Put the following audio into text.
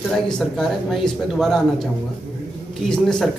तरह की सरकार है, मैं इस पर दोबारा आना चाहूँगा कि इसने सरकार।